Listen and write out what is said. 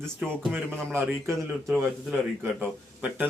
ഇത് സ്റ്റോക്ക് വരുമ്പോൾ നമ്മൾ അറിയിക്കുക എന്നുള്ള ഉത്തരവാദിത്തത്തിൽ അറിയിക്കുക കേട്ടോ. പെട്ടെന്ന്.